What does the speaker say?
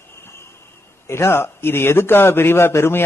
ஏன்னா இது எதுக்காக பெரியவா பெருமையா?